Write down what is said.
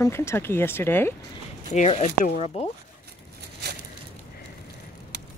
From Kentucky yesterday. They are adorable.